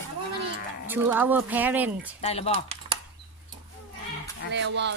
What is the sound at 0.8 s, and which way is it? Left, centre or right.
Speech, centre.